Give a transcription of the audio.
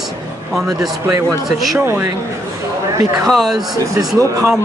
On the display, what's it showing, because this low power